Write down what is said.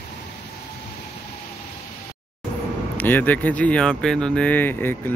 ये देखें जी, यहाँ पे इन्होंने एक